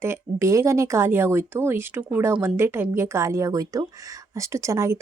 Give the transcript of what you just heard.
ಬೇಗನೆ ಖಾಲಿಯಾಗೋಯ್ತು. ಇಷ್ಟು ಕೂಡ ಒಂದೇ ಟೈಮ್ಗೆ ಖಾಲಿಯಾಗೋಯ್ತು, ಅಷ್ಟು ಚೆನ್ನಾಗಿತ್ತು.